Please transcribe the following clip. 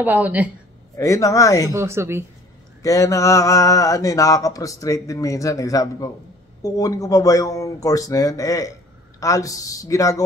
Trabaho niya. Eh, yun na nga eh. Supposed to be. Kaya nakaka-frustrate din minsan eh. Sabi ko, kukunin ko pa ba yung course na yun? Eh, halos ginagawa.